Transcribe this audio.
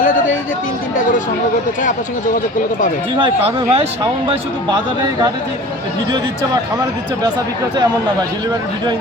তাহলে যদি এই যে তিনটা গরু সংগ্রহ করতে চায়, আপনার সঙ্গে যোগাযোগ করলে তো পাবে? জি ভাই, পাবে ভাই। শাওন ভাই শুধু বাজারে ঘাটে যে ভিডিও দিচ্ছে বা খামারে দিচ্ছে, বেচা বিক্রি হচ্ছে এমন না ভাই, ডেলিভারি ভিডিও।